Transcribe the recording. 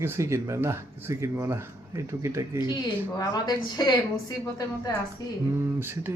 কিছুই কিনবে না, কিছুই কিনবো না, এই টুকিটাকি। কি আমাদের যে মুসিবতের মধ্যে আছি। সেটাই।